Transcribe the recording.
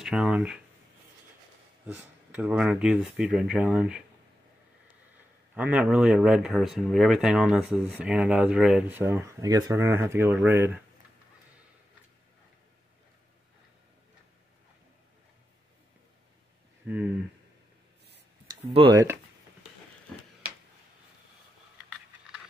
Challenge. Because we're going to do the speedrun challenge. I'm not really a red person, but everything on this is anodized red, so I guess we're going to have to go with red. But